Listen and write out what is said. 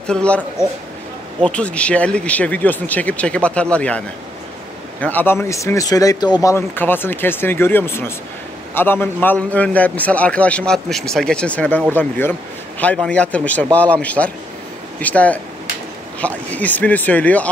Yatırırlar. O 30 kişiye, 50 kişiye videosunu çekip çekip atarlar yani. Yani adamın ismini söyleyip de o malın kafasını kestiğini görüyor musunuz? Adamın malın önünde misal arkadaşım atmış, misal geçen sene ben oradan biliyorum. Hayvanı yatırmışlar, bağlamışlar. İşte ismini söylüyor.